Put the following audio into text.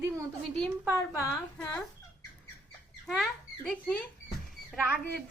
দিমু, তুমি ডিম পারবা? হ্যাঁ হ্যাঁ, দেখি রাগের।